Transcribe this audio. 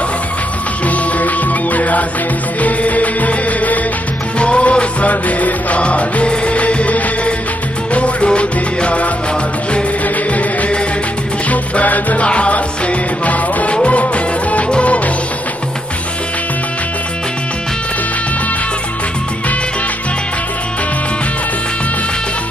Jouez jouez عزيزتي، Forza l'Italie، مولودية d'Alger، شبان العاصمة.